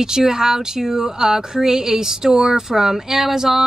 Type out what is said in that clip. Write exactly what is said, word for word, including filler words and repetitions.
Teach you how to uh, create a store from Amazon.